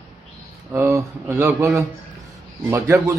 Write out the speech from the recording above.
લગભગ મધ્ય.